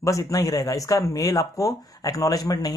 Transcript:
बस इतना ही रहेगा। इसका मेल आपको एक्नॉलेजमेंट नहीं।